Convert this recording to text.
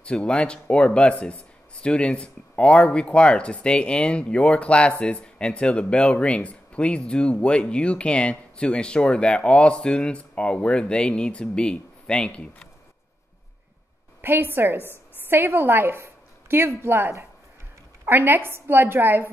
To lunch or buses. Students are required to stay in your classes until the bell rings. Please do what you can to ensure that all students are where they need to be. Thank you. Pacers, save a life. Give blood. Our next blood drive